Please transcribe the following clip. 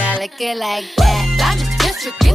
I like it like that. Diamond District.